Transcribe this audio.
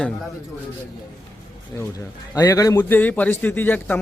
એવું છે. અહીં આગળ મુદ્દે એવી પરિસ્થિતિ છે કે.